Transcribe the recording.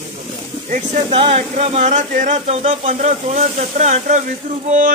110, 11, 12, 13, 14, 15, 16, 17, 18, 20 रुपये.